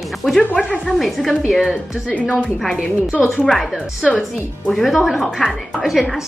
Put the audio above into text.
我觉得 Gore-Tex 它每次跟别的就是运动品牌联名做出来的设计，我觉得都很好看哎，而且它。